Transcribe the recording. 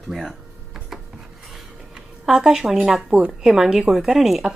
बातम्या. आकाशवाणी नागपूर, हेमांगी कुलकर्णी.